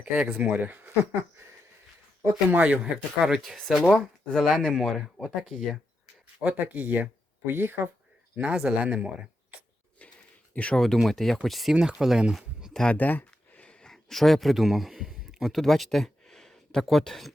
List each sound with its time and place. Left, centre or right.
0.0 s speech: centre
2.5 s speech: right; by 3.8 s centre
3.8 s speech: right
4.3 s speech: centre
6.4 s speech: right
7.4 s speech: right
8.4 s speech: centre
10.0 s a sound: left
10.5 s speech: left
10.8 s speech: centre
12.9 s speech: left; by 17.3 s centre